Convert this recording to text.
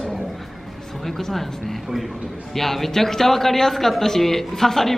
そういうことなんですね。ということです。いや、めちゃくちゃわかりやすかったし、刺さり。